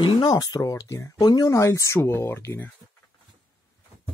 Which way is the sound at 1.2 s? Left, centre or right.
Left.